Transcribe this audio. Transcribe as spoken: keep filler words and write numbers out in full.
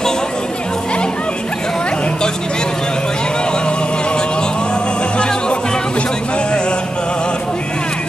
Thuis niet meer natuurlijk, maar hier wel. Hè.